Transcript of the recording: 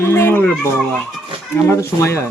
ওরে বাবা, আমরা তো সময় হয়।